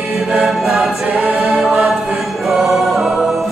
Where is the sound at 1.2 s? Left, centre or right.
Right.